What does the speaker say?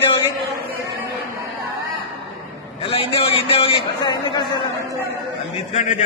ಹೋಗಿ, ಎಲ್ಲ ಹಿಂದೆ ಹೋಗಿ, ಹಿಂದೆ ಹೋಗಿ. ಅಲ್ಲಿ ನಿಂತ್ಕೊಂಡ್ರೆ.